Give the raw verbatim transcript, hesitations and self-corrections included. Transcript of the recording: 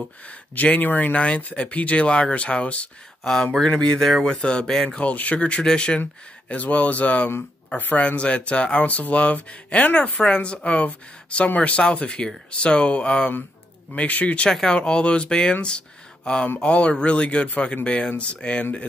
January ninth at P J Lager's house. Um, we're gonna be there with a band called Sugar Tradition, as well as um, our friends at uh, Ounce of Love and our friends of somewhere south of here. So um, make sure you check out all those bands. Um, all are really good fucking bands, and